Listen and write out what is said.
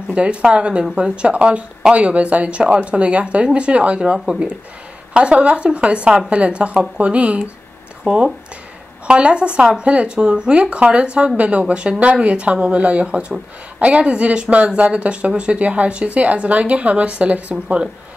می‌دارید فرق نمی‌کنه، چه Alt I رو بزنید چه Alt رو نگه دارید، می‌تونید eyedrop رو بیارید. حتما وقتی می‌خواید sample انتخاب کنید، خب حالت sample تون روی current and below باشه، نه روی تمام لایه هاتون. اگر زیرش منظره داشته باشید یا هر چیزی، از رنگ همش select می‌کنه.